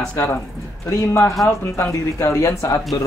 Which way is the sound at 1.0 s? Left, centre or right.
Left.